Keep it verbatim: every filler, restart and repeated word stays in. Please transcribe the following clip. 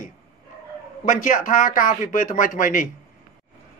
បញ្ជាក់ថាកាលពីពេលថ្មីៗនេះ។